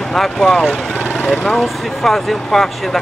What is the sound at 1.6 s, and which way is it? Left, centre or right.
Speech, centre.